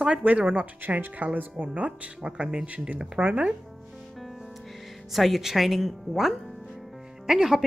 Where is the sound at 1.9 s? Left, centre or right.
Right.